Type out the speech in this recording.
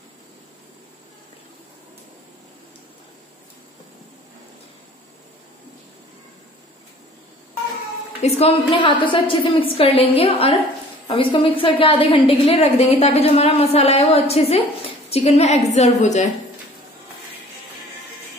इसको हम अपने हाथों से अच्छे से मिक्स कर लेंगे और अब इसको मिक्स करके आधे घंटे के लिए रख देंगे ताकि जो हमारा मसाला है वो अच्छे से चिकन में एब्जॉर्ब हो जाए।